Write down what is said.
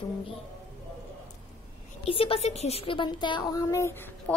दूंगी। इसे बस एक हिस्ट्री बनता है और हमें।